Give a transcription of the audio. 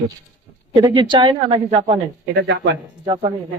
এটা কি চায়না নাকি জাপানে? এটা জাপানি। জাপানি।